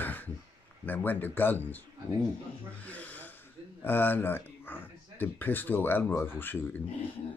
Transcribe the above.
Then went to guns. Ooh. And I did pistol and rifle shooting.